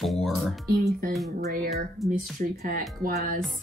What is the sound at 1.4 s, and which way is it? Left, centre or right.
Speech, right.